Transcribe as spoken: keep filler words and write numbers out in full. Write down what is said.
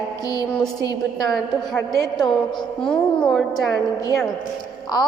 کہ مصیبتاں تہاڈے توں منہ موڑ جان گیاں۔ آؤ۔